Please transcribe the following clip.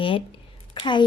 ตร ใคร